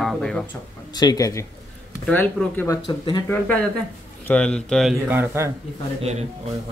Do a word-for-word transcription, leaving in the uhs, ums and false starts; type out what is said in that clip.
ठीक है जी। Twelve pro के बाद चलते हैं, ट्वेल्व पे आ जाते हैं। ट्वेल्व ट्वेल्व कहाँ रखा है? ये सारे।